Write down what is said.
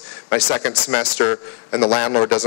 my second semester, and the landlord doesn't